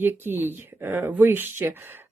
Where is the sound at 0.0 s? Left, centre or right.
Right.